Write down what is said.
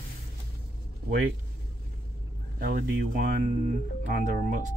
Wait, LED 1 on the remote.